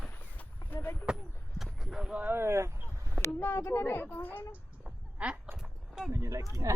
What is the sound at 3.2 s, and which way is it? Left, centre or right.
Speech, left.